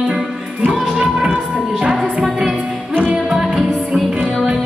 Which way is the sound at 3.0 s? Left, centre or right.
Right.